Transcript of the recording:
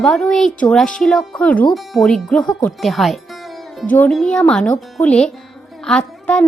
আবারও এই 84 লক্ষ রূপ পরিগ্রহ করতে হয়। জন্মিয়া মানবকুলে আত্মা।